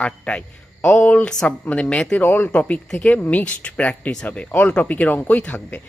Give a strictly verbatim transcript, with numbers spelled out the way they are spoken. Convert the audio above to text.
আটটায়। All sub মানে ম্যাথের অল টপিক থেকে মিক্সড প্র্যাকটিস হবে, অল টপিকের অঙ্কই থাকবে।